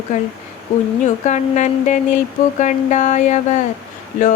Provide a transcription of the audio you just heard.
കുഞ്ഞു കണ്ണന്റെ നിൽപ്പു കണ്ടായവർ.